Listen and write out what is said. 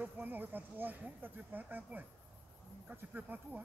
Point, non, on va prendre trois coups, toi tu prends un point. Quand tu peux prendre tout, hein.